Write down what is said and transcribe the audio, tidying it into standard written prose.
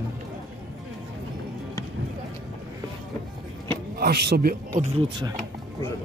Aż sobie odwrócę.